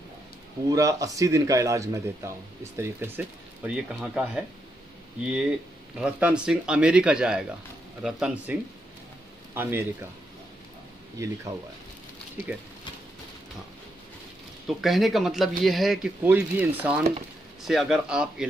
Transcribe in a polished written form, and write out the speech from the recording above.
पूरा 80 दिन का इलाज मैं देता हूँ इस तरीके से। और ये कहाँ का है? ये रतन सिंह अमेरिका जाएगा, रतन सिंह अमेरिका, ये लिखा हुआ है, ठीक है। हाँ, तो कहने का मतलब ये है कि कोई भी इंसान से अगर आप।